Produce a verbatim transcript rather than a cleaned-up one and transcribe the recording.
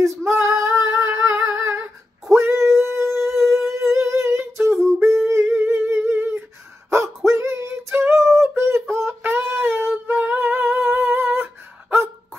My queen to be, a queen to be forever, a